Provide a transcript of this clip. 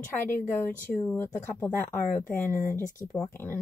Try to go to the couple that are open and then just keep walking.